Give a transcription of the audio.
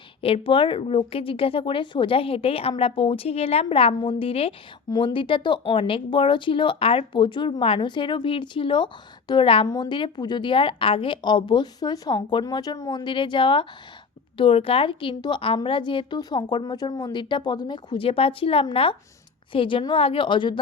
এরপর লোককে জিজ্ঞাসা করে সোজা হেঁটেই আমরা পৌঁছে গেলাম রাম মন্দিরে। মন্দিরটা তো অনেক বড় ছিল আর প্রচুর মানুষেরও ভিড় ছিল। তো রাম মন্দিরে পুজো দেওয়ার আগে অবশ্যই সংকটমোচন মন্দিরে যাওয়া দরকার, কিন্তু আমরা যেহেতু সংকটমোচন মন্দিরটা প্রথমে খুঁজে পাচ্ছিলাম না, সেই জন্য আগে অযোধ্যা।